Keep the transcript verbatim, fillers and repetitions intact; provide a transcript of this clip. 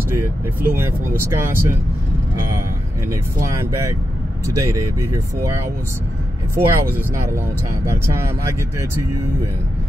Did. They flew in from Wisconsin, uh, and they flying back today. They'll be here four hours. And four hours is not a long time. By the time I get there to you and